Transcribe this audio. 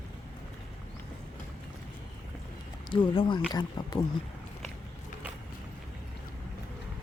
อยู่ระหว่างการปรับปรุง